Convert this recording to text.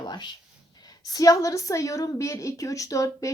Var. Siyahları sayıyorum. 1, 2, 3, 4, 5,